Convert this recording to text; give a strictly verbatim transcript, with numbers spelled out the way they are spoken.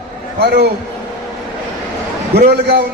వారు గురువులుగా.